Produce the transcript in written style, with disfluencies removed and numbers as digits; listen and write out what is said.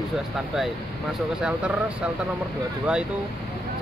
Sudah standby. Masuk ke shelter, shelter nomor 22 itu.